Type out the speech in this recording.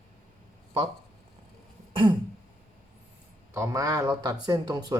ป๊อป ต่อมาเราตัดเส้นตรงส่วน